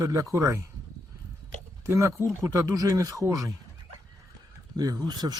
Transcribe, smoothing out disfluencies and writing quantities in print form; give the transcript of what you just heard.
Для курей. Ти на курку та дуже й не схожий. Де гуси в.